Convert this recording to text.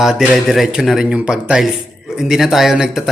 Dire-diretso na rin yung pag-tiles. Hindi na tayo nagta